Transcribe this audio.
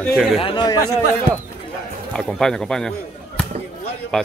¿Entiendes? Ya no, ya no, ya no. Acompaña, acompaña.